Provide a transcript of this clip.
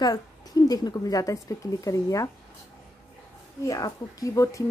का थीम देखने को मिल जाता है, इस पर क्लिक करेंगे आप, ये आपको कीबोर्ड थीम।